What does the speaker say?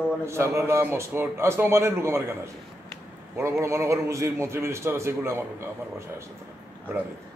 Salalah, মস্কট, আস্তে ওমানের লোক আমার এখানে আসে। বড় বড় মনে করেন উজির, মন্ত্রী, মিনিস্টার আছে, এগুলো আমার বাসায় আসে তারা বেড়াতে।